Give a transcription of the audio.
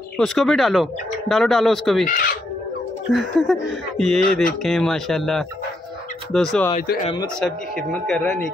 उसको भी डालो डालो डालो उसको भी। ये देखें माशाल्लाह दोस्तों, आज तो अहमद साहब की खिदमत कर रहा है।